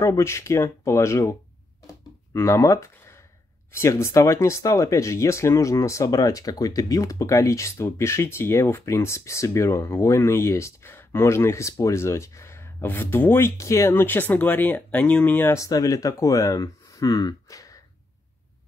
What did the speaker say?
Коробочке, положил на мат. Всех доставать не стал. Опять же, если нужно собрать какой-то билд по количеству, пишите, я его в принципе соберу. Воины есть, можно их использовать. В двойке, ну, честно говоря, они у меня оставили такое.